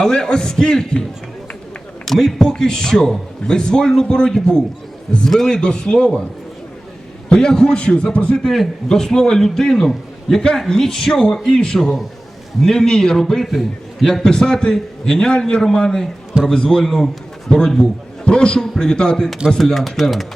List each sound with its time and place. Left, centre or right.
0.0 s a man's voice: centre
2.0 s a man's voice: centre
7.3 s a man's voice: centre
8.4 s a man's voice: centre
14.1 s a man's voice: centre